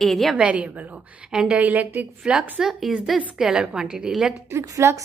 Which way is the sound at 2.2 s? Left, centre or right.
Centre.